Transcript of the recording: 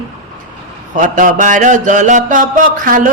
শতবাৰ জলত পখাল।